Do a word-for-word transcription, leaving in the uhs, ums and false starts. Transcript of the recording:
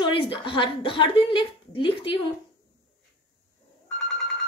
Stories हर हर दिन लिख लिखती हूँ।